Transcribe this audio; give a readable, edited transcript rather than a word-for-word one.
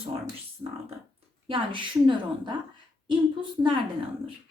Sormuş sınavda. Yani şu nöronda impuls nereden alınır?